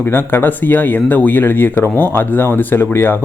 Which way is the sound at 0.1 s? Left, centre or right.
Left.